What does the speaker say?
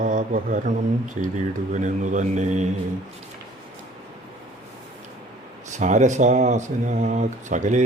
അപഹരണം ചെയ്തിടുവനെന്നു തന്നെ. സാരസാസന.